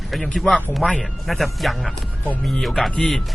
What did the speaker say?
ก็ยังคิดว่าคงไม่อะน่าจะยังอ่ะคงมีโอกาสที่